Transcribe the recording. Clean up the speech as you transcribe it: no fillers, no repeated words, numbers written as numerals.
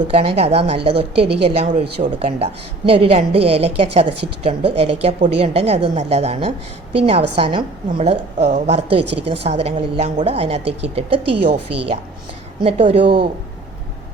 കൊടുക്കുകയാണെങ്കിൽ അതാ നല്ലത്. ഒറ്റയടിക്ക് എല്ലാം കൂടെ ഒഴിച്ച് കൊടുക്കണ്ട. പിന്നെ ഒരു 2 ഏലക്ക ചതച്ചിട്ടിട്ടുണ്ട്. ഏലക്ക പൊടിയുണ്ടെങ്കിൽ അത് നല്ലതാണ്. പിന്നെ അവസാനം നമ്മൾ വറുത്ത് വെച്ചിരിക്കുന്ന സാധനങ്ങളെല്ലാം കൂടെ അതിനകത്തേക്ക് ഇട്ടിട്ട് തീ ഓഫ് ചെയ്യുക. എന്നിട്ടൊരു